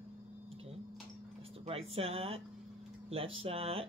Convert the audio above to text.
Okay, that's the right side, left side.